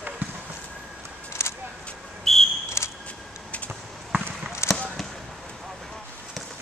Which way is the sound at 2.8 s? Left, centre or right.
Left.